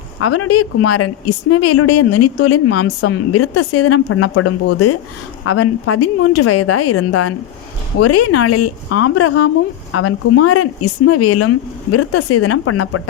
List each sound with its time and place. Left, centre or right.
0.2 s a woman's voice: left
8.9 s a woman's voice: left